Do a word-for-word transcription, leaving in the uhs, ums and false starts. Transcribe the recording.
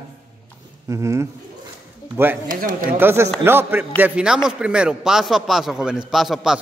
Uh-huh. Bueno, entonces, no, definamos primero, paso a paso, jóvenes, paso a paso.